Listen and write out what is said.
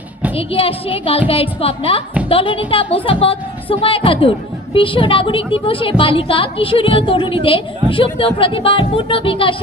এগিয়ে আসছে girl guides Pabna, দলনেতা মোসাম্মদ সুমায়া খাতুন। বিশ্ব নাগরিক দিবসে বালিকা, কিশোরী ও তরুণীদের সুপ্ত প্রতিভার পূর্ণ বিকাশ।